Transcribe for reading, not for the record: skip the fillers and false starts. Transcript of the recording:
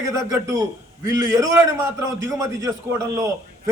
తగ్గట్టు వీళ్ళు ఎరువులని మాత్రం దిగుమతి చేసుకోవడంలో.